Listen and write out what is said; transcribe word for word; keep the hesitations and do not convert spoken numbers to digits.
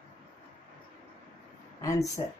Answer.